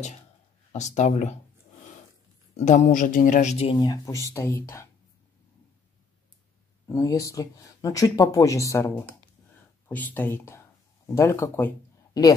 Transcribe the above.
Оставлю до мужа день рождения. Пусть стоит. Ну, если... Ну, чуть попозже сорву. Пусть стоит. Далее какой? Лес.